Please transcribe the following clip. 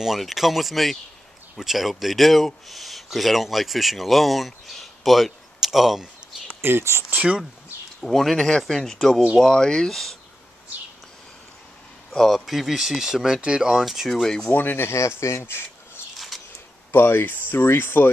Wanted to come with me, which I hope they do, because I don't like fishing alone. But it's two 1.5 inch double Ys, PVC cemented onto a 1.5 inch by 3 foot.